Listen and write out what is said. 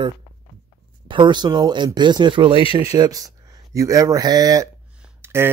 Personal and business relationships you've ever had.